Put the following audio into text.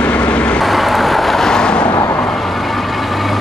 (no speech)